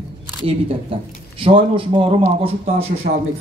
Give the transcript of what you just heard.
Építettek. Sajnos ma a Román Vasúttársaság még